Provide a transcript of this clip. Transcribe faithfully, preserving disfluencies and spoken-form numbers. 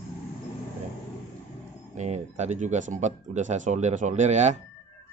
Oke. Nih tadi juga sempat udah saya solder-solder ya.